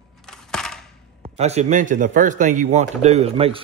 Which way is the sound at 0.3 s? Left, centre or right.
Centre.